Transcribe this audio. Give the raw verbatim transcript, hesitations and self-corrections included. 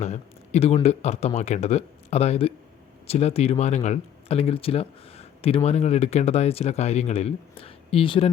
ഇതുകൊണ്ട് അർത്ഥമാക്കേണ്ടത്. അതായത് ചില തീരുമാനങ്ങൾ അല്ലെങ്കിൽ ചില തീരുമാനങ്ങൾ എടുക്കേണ്ടതായ ചില കാര്യങ്ങളിൽ ഈശ്വരൻ.